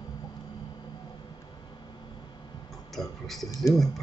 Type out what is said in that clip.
Так, просто сделаем.